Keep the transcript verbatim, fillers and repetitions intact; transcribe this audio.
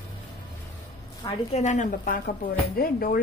அடுத்ததாக நம்ம பார்க்க போகிறது டோலா.